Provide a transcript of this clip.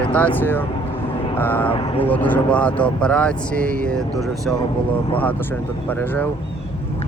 Реабілітацію. Було дуже багато операцій, дуже всього було багато, що він тут пережив.